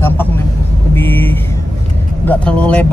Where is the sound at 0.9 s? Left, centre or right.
Centre.